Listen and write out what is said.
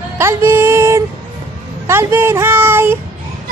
Calvin! Calvin, hi!